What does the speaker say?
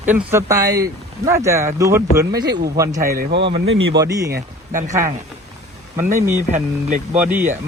เป็นสไตล์น่าจะดูเผินๆไม่ใช่อู่พรชัยเลย เพราะว่ามันไม่มี body ไง ด้านข้างอะ มันไม่มีแผ่นเหล็ก body อ่ะ